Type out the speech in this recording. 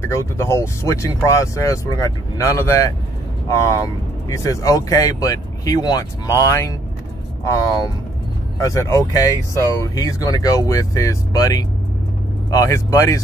To go through the whole switching process. We don't got to do none of that. He says, okay, but he wants mine. I said, okay, so he's going to go with his buddy. His buddy's